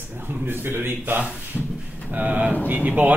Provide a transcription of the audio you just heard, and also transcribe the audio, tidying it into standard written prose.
Om du skulle rita i bara.